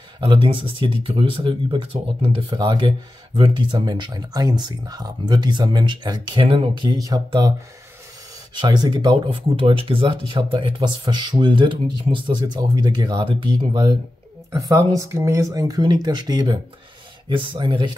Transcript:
Allerdings ist hier die größere überzuordnende Frage, wird dieser Mensch ein Einsehen haben? Wird dieser Mensch erkennen, okay, ich habe da Scheiße gebaut, auf gut Deutsch gesagt, ich habe da etwas verschuldet und ich muss das jetzt auch wieder gerade biegen, weil erfahrungsgemäß ein König der Stäbe ist eine recht